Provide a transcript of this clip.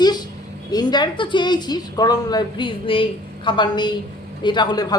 Indirect তো চেয়েইছিস, গরম fridge নেই, খাবার নেই, এটা হলে ভালো।